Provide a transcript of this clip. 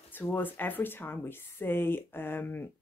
to us every time we see